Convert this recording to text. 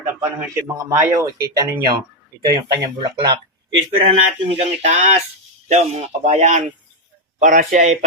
Ang panahon si mga Mayo, kita ninyo, ito yung kanyang bulaklak. Ispirahan natin hanggang itaas. Ito, mga kabayan, para siya ay